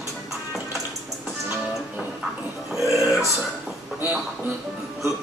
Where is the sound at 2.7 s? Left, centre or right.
Centre.